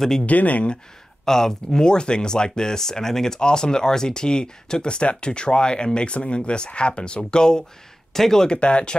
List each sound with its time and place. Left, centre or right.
0.3 s speech: left
1.2 s speech: centre; by 7.2 s left
7.2 s speech: left
8.1 s speech: centre
8.5 s speech: left